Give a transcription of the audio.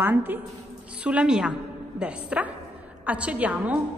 Avanti, sulla mia destra accediamo.